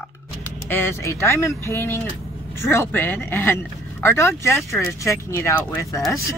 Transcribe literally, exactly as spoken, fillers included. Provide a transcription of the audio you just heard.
Is a diamond painting drill bit, and our dog Jester is checking it out with us.